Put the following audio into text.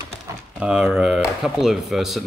Are a couple of St.